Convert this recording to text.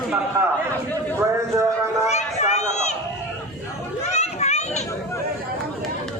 शाखा स्वयंसेवकांना सांगा.